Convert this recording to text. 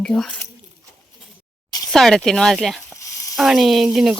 घेऊ. 3:30 वाजल्या आणि गिनी.